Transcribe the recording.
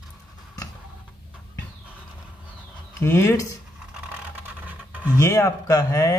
Kids, ये आपका है।